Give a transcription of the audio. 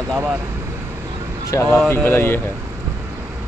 शादाब आ रहा है। शादाब की वजह ये है।